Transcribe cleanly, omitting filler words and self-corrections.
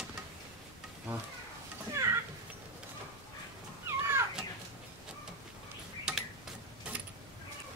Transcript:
Rồi.